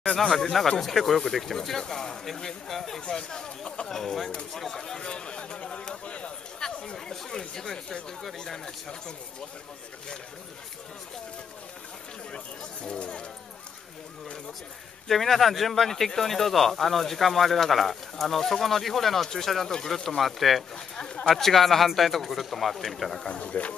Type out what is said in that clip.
なんか結構よくできてますよ。じゃあ皆さん順番に適当にどうぞ。時間もあれだから、そこのリフォレの駐車場のとこぐるっと回って、あっち側の反対のとこぐるっと回ってみたいな感じで。